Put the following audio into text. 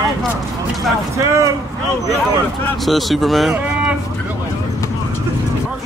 Sir Superman.